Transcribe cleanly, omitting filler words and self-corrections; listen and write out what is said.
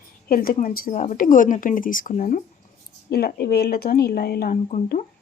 హెల్త్కి మంచిది కాబట్టి గోధుమ పిండి తీసుకున్నాను. ఇలా వేళ్ళతో ఇలా ఇలా అనుకుంటూ.